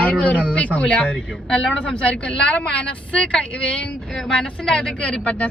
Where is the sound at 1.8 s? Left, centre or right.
Left.